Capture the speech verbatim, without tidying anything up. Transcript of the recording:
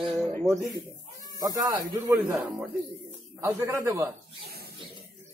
मोदी जी के। पक्का झूठ बोली सर? मोदी जी के। अब केकरा देबा?